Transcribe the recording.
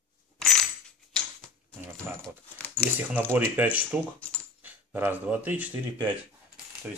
Вот так вот. Здесь их в наборе 5 штук. Раз, два, три, четыре, пять. То есть